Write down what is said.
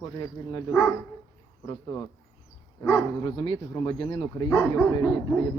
Ходжу як вільна людина. Просто розумієте, громадянин України його приєднав.